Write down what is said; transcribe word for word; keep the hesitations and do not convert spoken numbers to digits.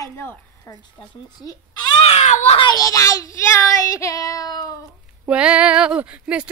I know it hurts, doesn't it? See? Ah, why did I show you? Well, Mister